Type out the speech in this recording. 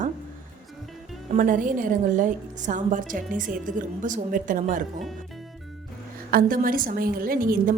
நம்ம நிறைய நேரங்களில் சாம்பார் சட்னி செய்கிறதுக்கு ரொம்ப சோம்பேறித்தனமாக இருக்கும். அந்த மாதிரி சமயங்களில் நீங்கள் இந்த